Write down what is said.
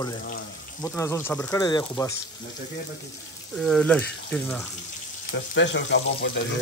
مو ته ځون صبر کړی دی خو بس. لږ ډېر نه. سپیشل کباب.